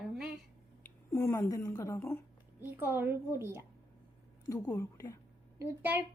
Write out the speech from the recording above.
다음에 뭐 만드는 거라고? 이거 얼굴이야. 누구 얼굴이야? 눈달.